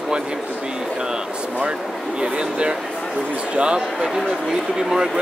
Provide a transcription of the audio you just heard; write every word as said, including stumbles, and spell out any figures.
Want him to be uh, smart, get in there, do his job. But you know, if we need to be more aggressive.